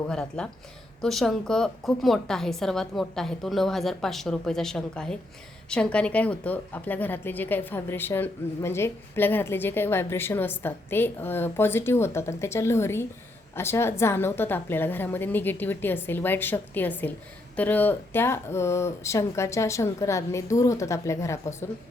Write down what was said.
घरातला. तो शंख खूप मोठा आहे, सर्वात मोठा आहे तो. 9500 रुपयेचा शंख आहे. शंखाने काय होतं, आपल्या घरातले जे काही व्हायब्रेशन, म्हणजे आपल्या घरातले जे काही व्हायब्रेशन असतात ते पॉझिटिव्ह होतात आणि त्याच्या लहरी अशा जाणवतात आपल्याला. घरामध्ये निगेटिव्हिटी असेल, वाईट शक्ती असेल तर त्या शंखाच्या शंखनादने दूर होतात आपल्या घरापासून.